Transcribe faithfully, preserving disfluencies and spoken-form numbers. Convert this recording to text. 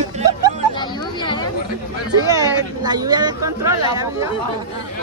La lluvia, ¿eh? Sí, la lluvia descontrola, ya vio.